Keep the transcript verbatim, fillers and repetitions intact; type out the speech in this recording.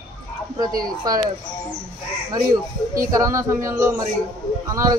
ప్రతి మరియు ఈ కరోనా సమయంలో మరి అనారోగ్య.